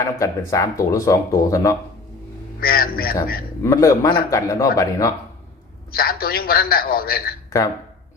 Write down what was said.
นำกันเป็นสามตัวหรือสองตัวซั่นเนาะ แม่นแม่น ครับ แม่น มันเริ่มมานำกันแล้วเนาะบัดนี้เนาะ สามตัวยังบ่ทันได้ออกเลยนะ ครับ